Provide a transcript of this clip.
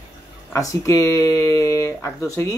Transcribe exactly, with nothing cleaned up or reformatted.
Así que, acto seguido.